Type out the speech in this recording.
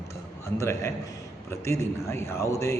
ಅಂದರೆ ಪ್ರತಿದಿನ ಯಾವುದೇ.